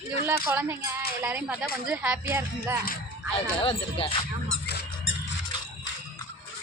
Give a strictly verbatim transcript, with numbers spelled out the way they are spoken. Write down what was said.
இங்கே உள்ள குழந்தைங்க எல்லாரையும் பார்த்தா கொஞ்சம் ஹாப்பியாக இருக்கும்ல. அதுக்காக வந்திருக்கேன். ஆமாம்.